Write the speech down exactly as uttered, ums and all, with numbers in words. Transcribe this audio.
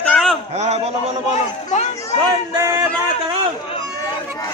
হ্যাঁ হ্যাঁ, বলো বলো বলো। বন্দে মাতরম।